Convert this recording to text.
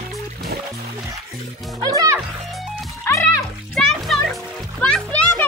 अरे अरे 4 पास।